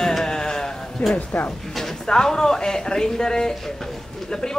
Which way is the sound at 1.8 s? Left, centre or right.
Centre.